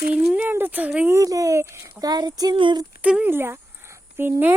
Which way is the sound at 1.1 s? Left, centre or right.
Right.